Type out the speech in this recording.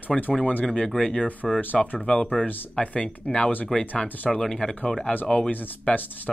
2021 is going to be a great year for software developers. I think now is a great time to start learning how to code. As always, it's best to start